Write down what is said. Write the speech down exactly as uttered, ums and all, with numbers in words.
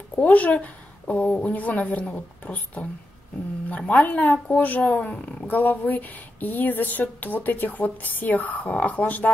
Кожи. У него, наверное, вот просто нормальная кожа головы. И за счет вот этих вот всех охлаждающих